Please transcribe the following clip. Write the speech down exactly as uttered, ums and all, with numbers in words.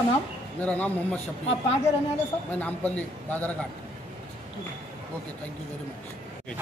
नाम? मेरा नाम मोहम्मद शफी। आप कहाँ के रहने वाले सर? मैं Nampally, Badarghat. Okay, thank you very much.